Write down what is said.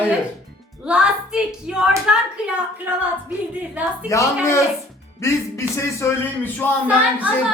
Hayır. Lastik, yorgan, kravat bildi. Lastik Yalnız tekerlek. biz bir şey söyleyeyim mi? Şu an ben bir şey